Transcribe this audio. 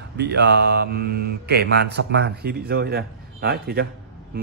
Bị kẻ màn sọc màn khi bị rơi đây. Đấy thì chưa?